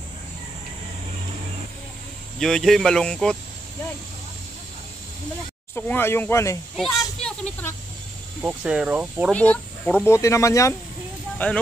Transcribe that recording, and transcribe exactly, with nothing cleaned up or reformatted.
Joy Joy malungkot. Gusto ko nga yung kwan eh. Coke, Coke Zero. Puro bot, puro bote naman yan. Ayun.